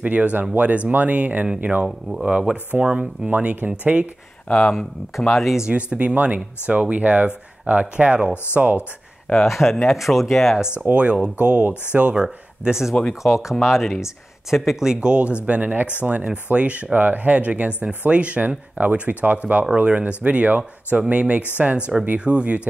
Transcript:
Videos on what is money and what form money can take. Commodities used to be money. So we have cattle, salt, natural gas, oil, gold, silver. This is what we call commodities. Typically, gold has been an excellent inflation hedge against inflation, which we talked about earlier in this video. So it may make sense or behoove you to